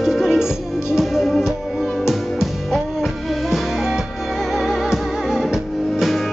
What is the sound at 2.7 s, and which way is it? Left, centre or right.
Music, centre.